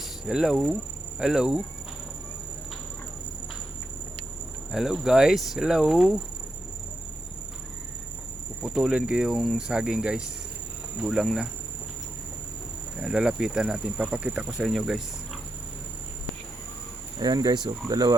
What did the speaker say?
Hello. Hello. Hello guys. Hello. Puputulin ko yung saging guys. Gulang na. Ayan, lalapitan natin. Papakita ko sa inyo guys. Ayan guys, oh, dalawa.